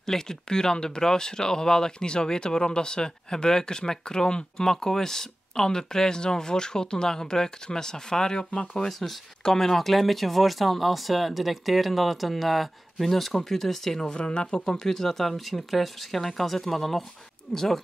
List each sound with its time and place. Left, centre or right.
0.0 s speech: centre
14.0 s speech: left
14.8 s speech: centre
17.5 s speech: centre